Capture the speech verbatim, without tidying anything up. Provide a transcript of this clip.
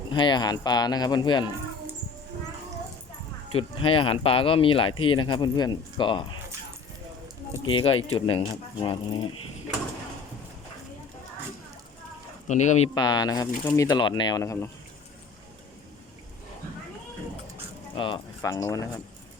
ให้อาหารปลานะครับเพื่อนๆ จุดให้อาหารปลาก็มีหลายที่นะครับเพื่อนๆ ก็ เมื่อกี้ก็อีกจุดหนึ่งครับมาตรงนี้ ตรงนี้ก็มีปลานะครับ ก็มีตลอดแนวนะครับเนาะ ก็ฝั่งโน้นนะครับ